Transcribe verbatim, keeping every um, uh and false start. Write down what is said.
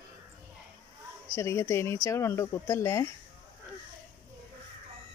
ചെറിയ തേനീച്ചകളുണ്ട്, കുത്തല്ലേ.